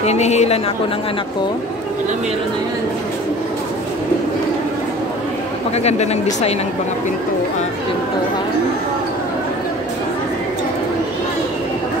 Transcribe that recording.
Hinihilan ako ng anak ko. Alam, meron na yan. Napakaganda ng design ng mga pintuan.